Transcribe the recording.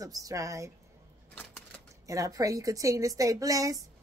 Subscribe. And I pray you continue to stay blessed.